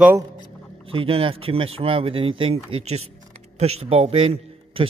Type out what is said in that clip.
So you don't have to mess around with anything. It just push the bulb in, twist.